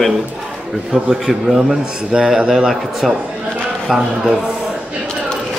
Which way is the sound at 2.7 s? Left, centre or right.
Centre.